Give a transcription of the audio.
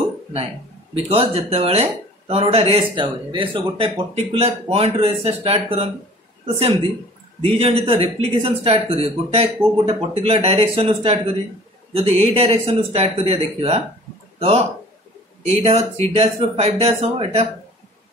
9, because ଯେତେବେଳେ ତମର ଗୋଟେ ରେସ୍ଟା ହୁଏ, ରେସ୍ର ଗୋଟେ ପର୍ଟିକୁଲାର ପଏଣ୍ଟରୁ ରେସ୍ଟା ଷ୍ଟାର୍ଟ କରନ୍ତି। ତ ସେମିତି ଦି ଜଣ ଯେତେବେଳେ ରେପ୍ଲିକେସନ ଷ୍ଟାର୍ଟ କରିବେ, ଗୋଟାଏ କୋଉ ଗୋଟେ ପର୍ଟିକୁଲାର ଡାଇରେକ୍ସନରୁ ଷ୍ଟାର୍ଟ କରିବେ। ଯଦି ଏଇ ଡାଇରେକ୍ସନରୁ ଷ୍ଟାର୍ଟ କରିବା ଦେଖିବା, ତ ଏଇଟା 3 ଡ୍ୟାସ୍ରୁ 5 ଡ୍ୟାସ୍ ହବ, ଏଟା।